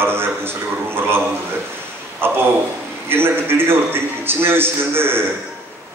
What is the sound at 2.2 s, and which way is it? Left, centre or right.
A man's voice, right.